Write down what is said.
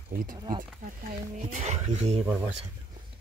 इथे इथे इथे इथे बरोबर.